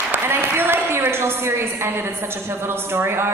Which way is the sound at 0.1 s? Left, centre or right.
Right.